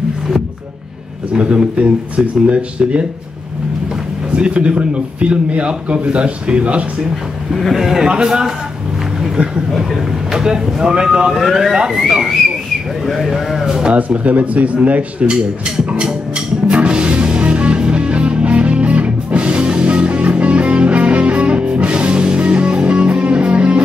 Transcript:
Also wir kommen dann zu unserem nächsten Lied. Also ich finde, ich kann noch viel mehr abgehen, weil das war ein bisschen rasch gewesen. Machen das? Okay. Okay. Ja, wir haben da Platz da. Also wir kommen zu unserem nächsten Lied.